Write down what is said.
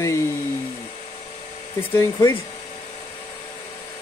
15 quid.